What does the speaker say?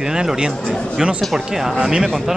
Sirena del Oriente. Yo no sé por qué, a mí me contaron.